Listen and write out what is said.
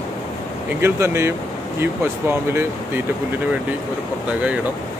എങ്കിൽ തന്നെയും ഈ പശുഫാമിൽ തീറ്റപ്പുല്ലിന് വേണ്ടി ഒരു പ്രത്യേക ഇടം.